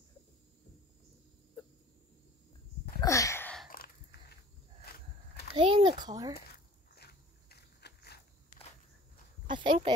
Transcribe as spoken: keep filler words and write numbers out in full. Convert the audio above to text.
Are they in the car? I think they